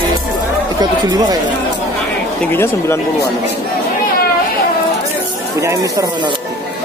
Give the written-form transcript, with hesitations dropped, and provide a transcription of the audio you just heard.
375 kayaknya. Tingginya 90-an. Punya Mr. Hono.